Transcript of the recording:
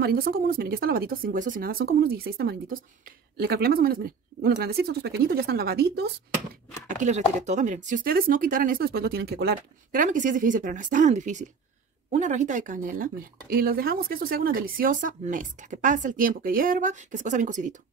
Tamarindos son como unos, miren, ya están lavaditos, sin huesos, sin nada. Son como unos 16 tamarinditos. Le calculé más o menos, miren, unos grandecitos, otros pequeñitos, ya están lavaditos. Aquí les retiré todo, miren. Si ustedes no quitaran esto, después lo tienen que colar. Créanme que sí es difícil, pero no es tan difícil. Una rajita de canela, miren. Y los dejamos que esto sea una deliciosa mezcla. Que pase el tiempo, que hierva, que se cosa bien cocidito.